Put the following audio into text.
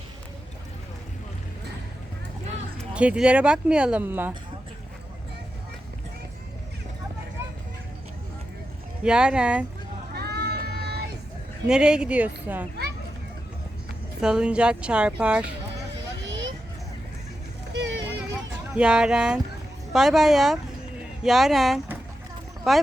Kedilere bakmayalım mı? Yaren. Nereye gidiyorsun? Salıncak çarpar. Yaren. Bay bay yap. Yaren. Bay.